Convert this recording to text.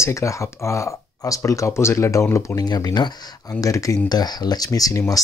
சேகரா ஹாஸ்பிட்டலுக்கு ஆப்போசிட்டில் டவுனில் போனீங்க அப்படின்னா அங்கே இருக்குது இந்த லக்ஷ்மி சினிமாஸ்.